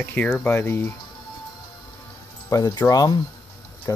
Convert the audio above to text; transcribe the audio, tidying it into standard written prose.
Here by the drum. It's got